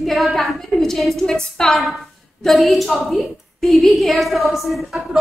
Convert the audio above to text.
Tera campaign, which aims to expand the reach of the TB care services across.